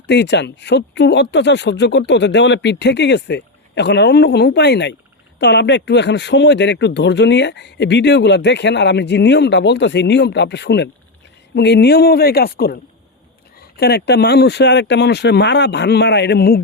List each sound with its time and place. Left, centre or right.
0.1 s speech: left